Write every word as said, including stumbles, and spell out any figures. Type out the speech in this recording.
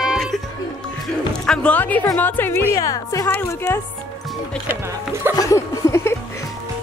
I'm vlogging for multimedia. Say hi, Lucas. I cannot.